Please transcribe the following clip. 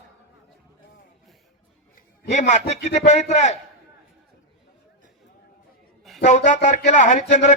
ही माती किती पवित्र आहे. 14 तारखेला हरिश्चंद्र.